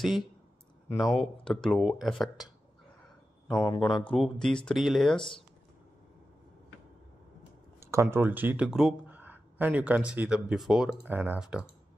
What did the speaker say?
See now the glow effect. Now I'm gonna group these three layers. Control G to group, and you can see the before and after.